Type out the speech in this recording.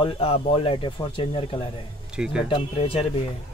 Ball light है, 4 changer colour है, ठीक है, टेम्परेचर भी है।